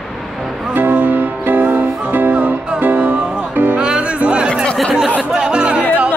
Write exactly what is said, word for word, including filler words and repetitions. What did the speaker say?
啊，这是。